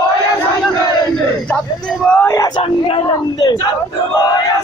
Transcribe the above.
ചത്തുപോയ ശങ്കരന്റെ.